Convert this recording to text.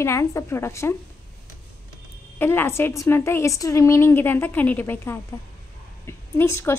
Finance the production. ಎಲ್ಲ assets ಮತ್ತು ಎಷ್ಟು ರಿಮೈನಿಂಗ್ ಇದೆ ಅಂತ ಕಂಡುಹಿಡಿಬೇಕಾಗತ್ತೆ. ನೆಕ್ಸ್ಟ್.